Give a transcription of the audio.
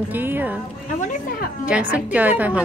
Chí trang sức chơi thôi.